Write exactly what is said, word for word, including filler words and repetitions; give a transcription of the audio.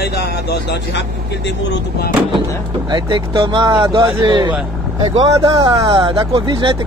Aí a dose da antirrábica porque ele demorou tomar mais, né? Aí tem que tomar a dose. Novo, é. É igual a da, da Covid, né? Tem